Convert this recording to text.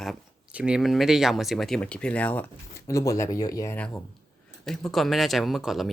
ครับคลิปนี้มันไม่ได้ยาวเหมือน10 นาทีเหมือนคลิปที่แล้วอะไม่รู้บ่นอะไรไปเยอะแยะนะผม เอ้ยเมื่อก่อนไม่แน่ใจว่าเมื่อก่อนเรามี